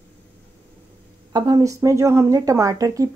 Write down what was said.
अब हम इसमें जो हमने टमाटर की